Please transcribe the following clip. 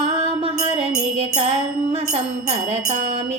ಕಾಮಹರನಿಗೆ ಕರ್ಮ ಸಂಹರ ಕಾಮಿ.